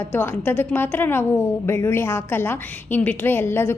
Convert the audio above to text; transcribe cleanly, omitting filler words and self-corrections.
ಅಂಥದಕ್ಕೆ ಮಾತ್ರ ನಾವು ಬೆಳ್ಳುಳ್ಳಿ ಹಾಕಲ್ಲ. ಇನ್ನು ಬಿಟ್ಟರೆ ಎಲ್ಲದಕ್ಕೂ.